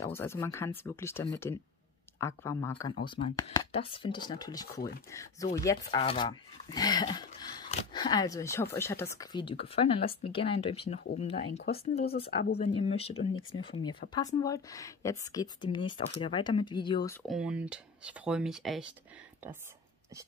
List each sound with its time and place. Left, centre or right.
0.0 s speech: centre
12.3 s speech: left
12.5 s speech: left
13.3 s speech: left
13.6 s speech: centre
17.3 s speech: centre